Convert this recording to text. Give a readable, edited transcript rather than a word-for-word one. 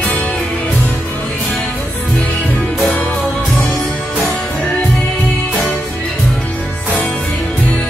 Oh yeah, your skin and bones turn into something.